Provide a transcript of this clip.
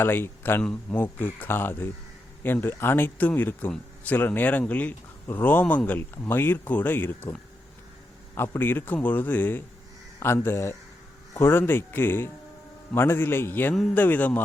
தலை, கண், மூக்கு, காது என்று அனைத்தும் இருக்கும். சில நேரங்களில் ரோமங்கள், மயிர் கூட இருக்கும். அப்படி இருக்கும் பொழுது அந்த குழந்தைக்கு மனதிலே எந்த விதமான